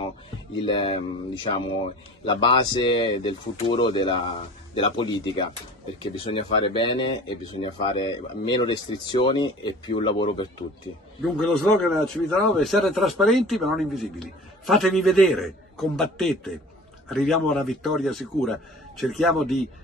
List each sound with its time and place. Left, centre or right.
0.7 s speech: centre
11.7 s a man's voice: centre